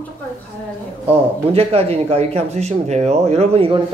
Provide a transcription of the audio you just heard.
쪽까지 가야 해요. 문제까지니까 이렇게 한번 쓰시면 돼요. 여러분 이거는.